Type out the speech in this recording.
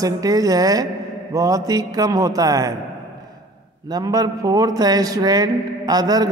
Percentage है बहुत ही कम होता है। नंबर फोर्थ है स्टूडेंट, अदर।